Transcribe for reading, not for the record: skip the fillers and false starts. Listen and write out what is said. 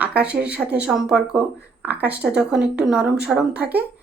আকাশের সাথে সম্পর্ক। আকাশটা যখন একটু নরম সরম থাকে।